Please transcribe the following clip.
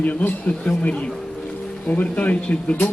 97 рік. Повертаючись додому,